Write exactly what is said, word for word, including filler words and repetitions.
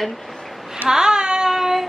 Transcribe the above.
Hi!